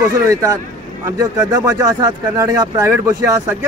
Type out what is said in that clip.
बसून वयतात. आमच्यो कदंबाच्यो आसात, कर्नाटका प्रायवेट बशी आसा, सगळे.